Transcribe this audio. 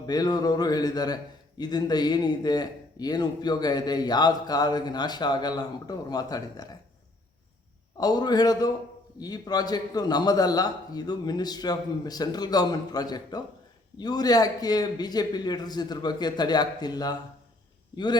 ಬೇಲೂರವರು ಹೇಳಿದ್ದಾರೆ, ಇದರಿಂದ ಏನಿದೆ, ಏನು ಉಪಯೋಗ ಇದೆ, ಯಾವ್ದು ಕಾಲಿಗೆ ನಾಶ ಆಗಲ್ಲ ಅಂದ್ಬಿಟ್ಟು ಅವ್ರು ಮಾತಾಡಿದ್ದಾರೆ. ಅವರು ಹೇಳೋದು ಈ ಪ್ರಾಜೆಕ್ಟು ನಮ್ಮದಲ್ಲ, ಇದು Ministry of Central Government project. ಇವ್ರು ಯಾಕೆ BJP leaders ಇದ್ರ ಬಗ್ಗೆ ತಡೆ ಆಗ್ತಿಲ್ಲ? ಇವ್ರು.